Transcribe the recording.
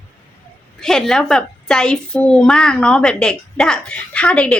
เห็นแล้วแบบใจฟูมากเนาะ แบบถ้าเด็กๆ